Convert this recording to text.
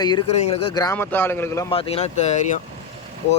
இருக்கிறவங்களுக்கு, கிராமத்து ஆளுங்களுக்கெல்லாம் பார்த்தீங்கன்னா தெரியும்.